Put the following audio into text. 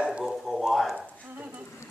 Go for a while.